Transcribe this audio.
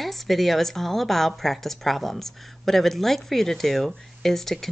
This video is all about practice problems. What I would like for you to do is to